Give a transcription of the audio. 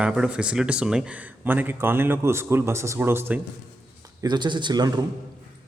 Rapido facilities ఉన్నాయి. మనకి కాలనీలోకి school buses కూడా వస్తాయి. ఇది వచ్చేసి చిల్డ్రన్ రూమ్.